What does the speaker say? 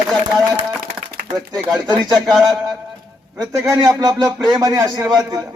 काळात, प्रत्येक अडचणीच्या काळात प्रत्येकाने आपलं आपलं प्रेम आणि आशीर्वाद दिला.